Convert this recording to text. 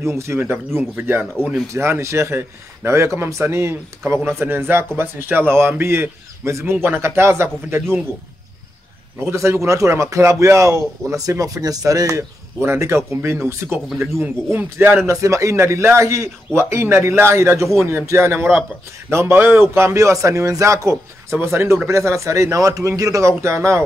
Jungu sio jungu vijana. Huu ni mtihani shehe, na wewe kama msanii, kama kuna wasanii wenzako, basi inshallah waambie Mwenyezi Mungu anakataza kuvunja jungu. Unakuta sasa hivi kuna watu wana maklabu yao, wanasema kufanya starehe, wanaandika ukumbini usiku wa kuvunja jungu. Huu mtihani tunasema inna lillahi wa inna lillahi rajiun, ni mtihani ya Morapa. Naomba wewe ukaambie wasanii wenzako, sababu wasanii ndio mnapenda sana starehe na watu wengine utakao kukutana nao.